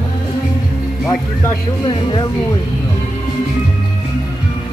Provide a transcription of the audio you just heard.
Aqui tá chovendo, é muito, meu.